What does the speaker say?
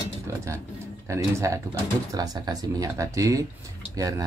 Itu aja. Dan ini saya aduk-aduk setelah saya kasih minyak tadi, biar